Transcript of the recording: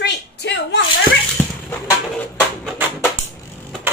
3, 2, 1, let it rip!